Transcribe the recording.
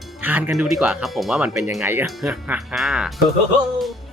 ทานกันดูดีกว่าครับผมว่ามันเป็นยังไง